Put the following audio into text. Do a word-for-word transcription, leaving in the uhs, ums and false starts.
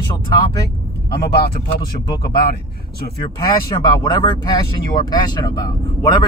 Topic, I'm about to publish a book about it. So if you're passionate about whatever passion you are passionate about, whatever